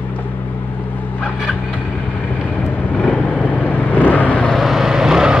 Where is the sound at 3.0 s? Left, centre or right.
Left.